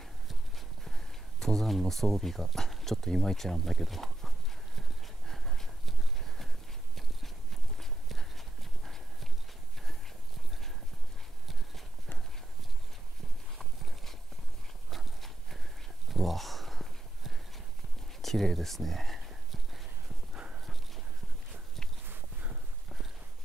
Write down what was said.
登山の装備がちょっといまいちなんだけど。うわ、綺麗ですね。